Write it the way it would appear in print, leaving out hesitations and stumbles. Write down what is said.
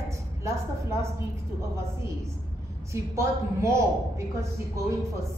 Last of last week to overseas. She bought more because she's going for.